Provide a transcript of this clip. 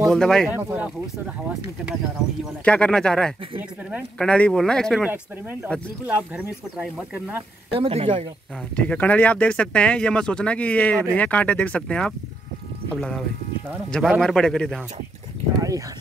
बोल दे भाई। पूरा होश और हवास में करना चाह रहा हूँ ये वाला। क्या करना चाह रहा है? एक्सपेरिमेंट। कनाली बोलना एक्सपेरिमेंट। एक्सपेरिमेंट और बिल्कुल आप घर में इसको ट्राई मत करना। में दिख जाएगा। हाँ ठीक है कनाली, आप देख सकते हैं, ये मत सोचना कि ये नहीं है, कांटे देख सकते हैं आप। अब लगा भाई जबाक मारे बड़े करी। हाँ।